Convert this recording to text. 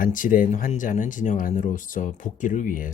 완치된 환자는 진영 안으로서 복귀를 위해.